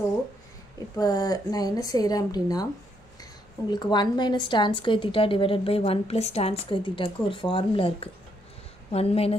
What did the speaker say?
So இப்போ நான் என்ன செய்கிறேன் அப்படின்னா, உங்களுக்கு 1 minus tan square theta divided by 1 plus tan square தீட்டாக்கு ஒரு ஃபார்முலா இருக்குது. 1 minus.